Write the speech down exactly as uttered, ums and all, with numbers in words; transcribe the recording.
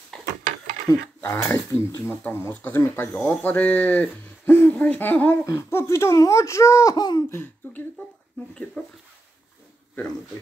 Ay, pinche matamosca, se me cayó, padre. Ay, no, papito mucho. ¿Tú quieres, papá? ¿No quieres, papá? Espérame, pues.